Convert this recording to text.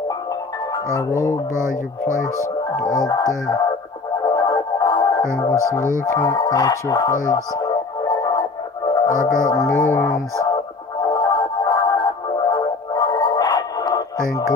I rode by your place the other day and was looking at your place. I got millions and